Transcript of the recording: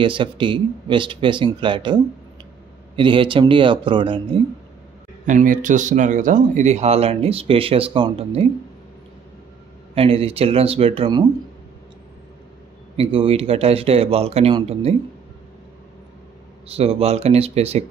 SFT west facing flat. ఇది HMDA approved అండి. And మీరు చూస్తున్నారు కదా, ఇది హాల్ అండి, స్పేషియస్గా ఉంటుంది. అండ్ ఇది చిల్డ్రన్స్ బెడ్రూము. మీకు వీటికి అటాచ్డ్ బాల్కనీ ఉంటుంది. So balcony space.